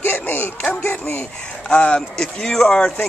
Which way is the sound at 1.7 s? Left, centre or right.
Left.